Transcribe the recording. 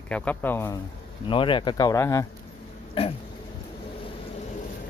Cao cấp đâu mà nói ra cái câu đó ha.